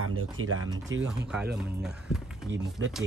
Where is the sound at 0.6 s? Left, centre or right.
Centre.